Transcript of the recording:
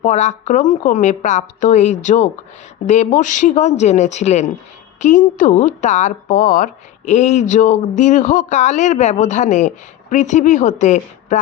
পরাক্রমক্রমে প্রাপ্ত এই যোগ দেবর্ষিগণ জেনেছিলেন, কিন্তু তারপর এই যোগ দীর্ঘকালের ব্যবধানে পৃথিবী হতে।